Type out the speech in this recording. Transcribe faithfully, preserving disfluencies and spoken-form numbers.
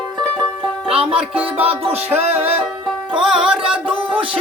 আমার কি বা দোষে করে দোষী।